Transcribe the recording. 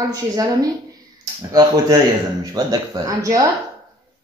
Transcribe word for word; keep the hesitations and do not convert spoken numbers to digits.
شي زلمة؟ لك اخوتي يا زلمة، شو بدك فيه؟ عن جد؟